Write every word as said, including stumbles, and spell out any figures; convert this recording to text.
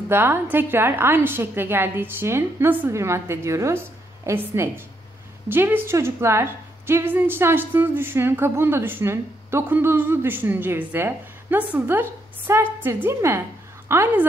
Da tekrar aynı şekle geldiği için nasıl bir madde diyoruz? Esnek. Ceviz çocuklar, cevizin içini açtığınızı düşünün, kabuğunu da düşünün, dokunduğunuzu düşünün cevize. Nasıldır? Serttir, değil mi? Aynı